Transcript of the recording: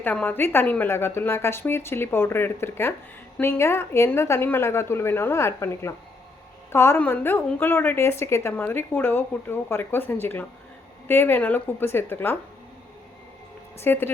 ஏற்ற மாதிரி தனி மிளகாத்தூள், நான் காஷ்மீர் சில்லி பவுட்ரு எடுத்திருக்கேன். நீங்கள் எந்த தனி மிளகாத்தூள் வேணாலும் ஆட் பண்ணிக்கலாம். காரம் வந்து உங்களோட டேஸ்ட்டுக்கு ஏற்ற மாதிரி கூடவோ கூட்டவோ குறைக்கவோ செஞ்சுக்கலாம். தேவையான அளவுக்கு உப்பு சேர்த்துக்கலாம். சேர்த்துட்டு.